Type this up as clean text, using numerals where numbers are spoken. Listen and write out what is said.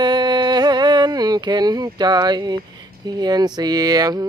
นเข็นใจ เทียนเสียง